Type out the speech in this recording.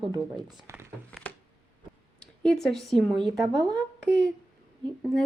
Подобається. І це всі мої табалапки. Не